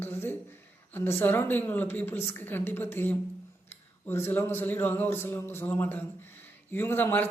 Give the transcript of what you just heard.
அந்த சரௌண்டிங்கில் உள்ள பீப்புள்ஸ்க்கு கண்டிப்பாக தெரியும். ஒரு சிலவங்க சொல்லிவிடுவாங்க, ஒரு சிலவங்க சொல்ல மாட்டாங்க. இவங்க தான் மறைச்சி.